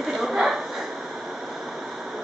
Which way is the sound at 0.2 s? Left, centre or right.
Centre.